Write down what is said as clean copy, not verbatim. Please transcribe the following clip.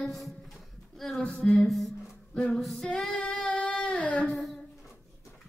Little sis, little sis.